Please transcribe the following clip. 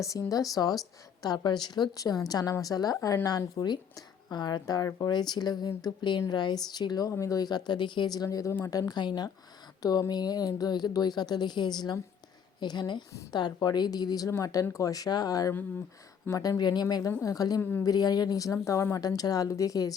সিন্দা sauce, তারপরে ছিল চানা মশলা আর নানপুরি। আর তারপরে ছিল কিন্তু প্লেন রাইস ছিল। আমি দই কাতলা দিয়ে খেয়েছিলাম, যেহেতু আমি মাটন খাই না, তো আমি দই কাতলা দিয়ে খেয়েছিলাম এখানে। তারপরেই দিয়ে দিয়েছিলো মাটন কষা আর মাটন বিরিয়ানি। আমি একদম খালি বিরিয়ানিটা নিয়েছিলাম, তাও আর মাটন ছাড়া আলু দিয়ে খেয়েছি।